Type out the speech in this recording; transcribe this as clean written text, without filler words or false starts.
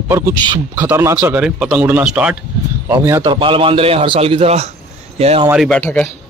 पर कुछ खतरनाक सा करें, पतंग उड़ना स्टार्ट। अब यहाँ तरपाल बांध रहे हैं हर साल की तरह। यह हमारी बैठक है।